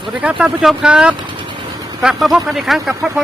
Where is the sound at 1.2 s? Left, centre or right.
Right.